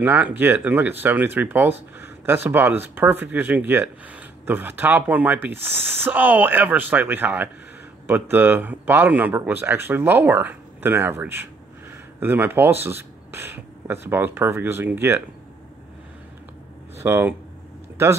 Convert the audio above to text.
Not get, and look at 73 pulse. That's about as perfect as you can get. The top one might be so ever slightly high, but the bottom number was actually lower than average. And then my pulse is, that's about as perfect as you can get. So, it doesn't.